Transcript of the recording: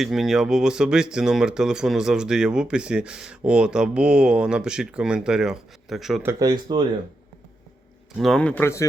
Мені або в особисті, номер телефону завжди є в описі, от, або напишіть в коментарях. Так що така історія. Ну, а ми працюємо.